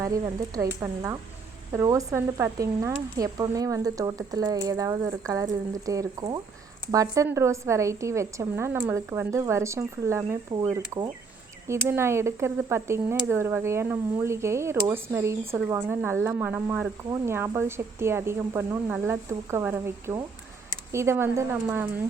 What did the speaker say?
மாதிரி வந்து ட்ரை பண்ணலாம். ரோஸ் வந்து பார்த்திங்கன்னா எப்போவுமே வந்து தோட்டத்தில் ஏதாவது ஒரு கலர் இருந்துகிட்டே இருக்கும். Button rose variety வச்சோம்னா நம்மளுக்கு வந்து வருஷம் ஃபுல்லாமே பூ இருக்கும். இது நான் எடுக்கிறது பார்த்திங்கன்னா இது ஒரு வகையான மூலிகை, ரோஸ்மெரின்னு சொல்லுவாங்க. நல்ல மணமாக இருக்கும், ஞாபக சக்தியை அதிகம் பண்ணும், நல்லா தூக்கம் வர வைக்கும். இதை வந்து நம்ம